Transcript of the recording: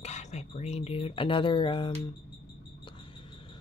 God, my brain, dude. Another.